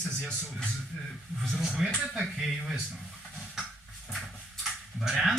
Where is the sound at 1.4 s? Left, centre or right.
Centre.